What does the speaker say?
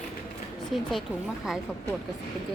ซีนใส่ถุงมาขายข้าวโพดก็สิเป็น